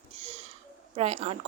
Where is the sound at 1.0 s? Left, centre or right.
Right.